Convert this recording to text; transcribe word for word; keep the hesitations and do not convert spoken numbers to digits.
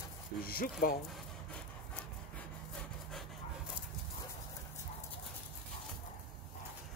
Zoekbal.